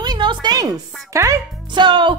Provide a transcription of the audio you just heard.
Doing those things, okay? So